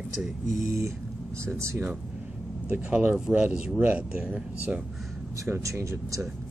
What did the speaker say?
To E, since, you know, the color of red is red there. So I'm just going to change it to